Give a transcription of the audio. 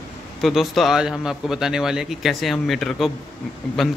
तो दोस्तों आज हम आपको बताने वाले हैं कि कैसे हम मीटर को बंद।